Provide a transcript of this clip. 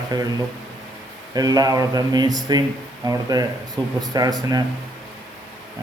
ഭാഷകളിലും ഉള്ള അവിടുത്തെ മെയിൻ സ്ട്രീം, അവിടുത്തെ സൂപ്പർ സ്റ്റാർസിനെ.